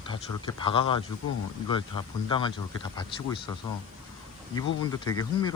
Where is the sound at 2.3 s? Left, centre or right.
Centre.